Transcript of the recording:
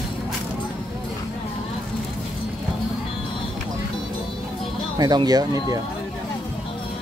ไม่ต้องเยอะนิดเดียว